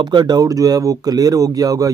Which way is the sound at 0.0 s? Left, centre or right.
Right.